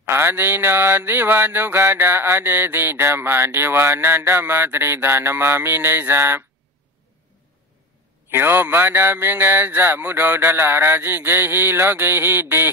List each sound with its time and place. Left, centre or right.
0.0 s mantra: right
8.3 s mantra: right